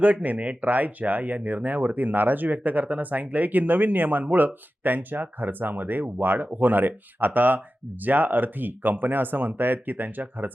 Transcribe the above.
संघटनेने ट्रायच्या या निर्णयावरती नाराजी व्यक्त करताना सांगितलंय की नवीन नियमांमुळे त्यांच्या खर्चामध्ये वाढ होणार आहे. आता ज्या अर्थी कंपन्या असं म्हणतायत की त्यांच्या खर्च